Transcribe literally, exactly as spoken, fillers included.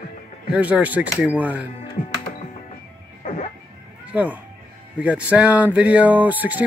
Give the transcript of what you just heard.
There's our sixty-one. So we got sound, video, sixty.